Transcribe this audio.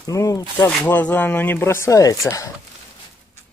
Ну, так в глаза оно не бросается.